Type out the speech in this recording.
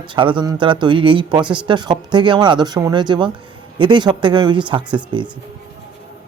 সাদা চন্দন চারা তৈরির এই প্রসেসটা সবথেকে আমার আদর্শ মনে হয়েছে এবং এতেই সবথেকে আমি বেশি সাকসেস পেয়েছি।